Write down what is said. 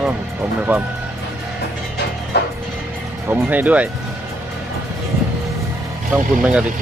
ถมให้พร้อม ถมให้ด้วย ต้องคุณมันก็สิ